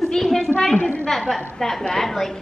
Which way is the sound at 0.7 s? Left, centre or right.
Left.